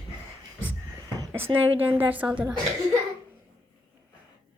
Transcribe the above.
Mesnevi'den ders aldılar.